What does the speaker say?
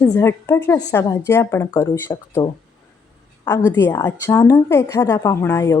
झटपट रस्सा भाजी आपण करू शकतो. अगदी अचानक एखादा पाहुणा येऊ.